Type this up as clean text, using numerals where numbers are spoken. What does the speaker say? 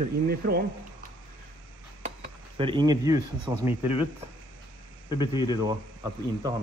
Inifrån så är det inget ljus som smiter ut. Det betyder då att vi inte har